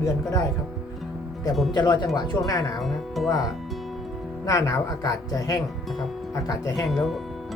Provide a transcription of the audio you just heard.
ดือนก็ได้ครับ แต่ผมจะรอจังหวะช่วงหน้าหนาวนะ เพราะว่า หน้าหนาวอากาศจะแห้งนะครับ อากาศจะแห้งแล้ว